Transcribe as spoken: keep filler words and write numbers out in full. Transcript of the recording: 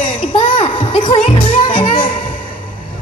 ไอ้บ้าไปคุยให้รู้เรื่องเลยนะ